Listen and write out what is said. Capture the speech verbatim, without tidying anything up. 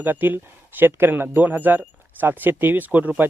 भागातील शेतकऱ्यांना दोन हजार सातशे तेवीस कोटी रुपये.